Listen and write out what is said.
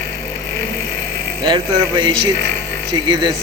Her tarafa eşit şekilde.